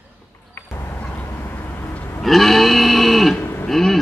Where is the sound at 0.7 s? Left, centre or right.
Left.